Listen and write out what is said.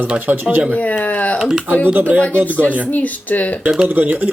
Nazwać. Chodź, idziemy. Nie, on twoje Albo dobra, ja go budowanie przecież odgonię. zniszczy. Ja go odgonię.